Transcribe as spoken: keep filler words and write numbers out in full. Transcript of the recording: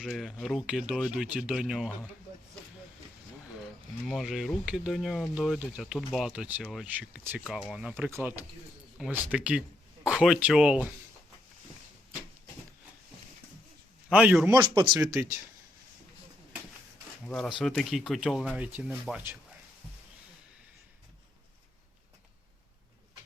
Руки дойдуть і до нього. Може, і руки до нього дойдуть, а тут багато цього чі- цікавого. Наприклад, ось такий котел. А, Юр, можеш підсвітити? Зараз ви такий котел навіть і не бачили.